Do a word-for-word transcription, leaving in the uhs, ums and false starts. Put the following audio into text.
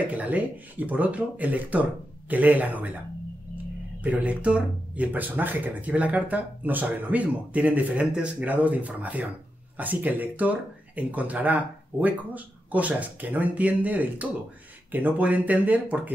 Que la lee, y por otro, el lector, que lee la novela. Pero el lector y el personaje que recibe la carta no saben lo mismo, tienen diferentes grados de información. Así que el lector encontrará huecos, cosas que no entiende del todo, que no puede entender porque